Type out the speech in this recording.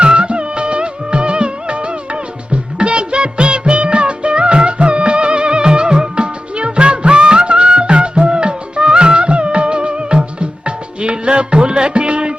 జగతి వినుతించే యువ భావాల గీతాలే. ఇలా పులకించ.